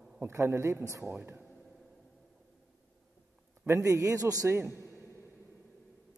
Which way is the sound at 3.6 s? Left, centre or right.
Right.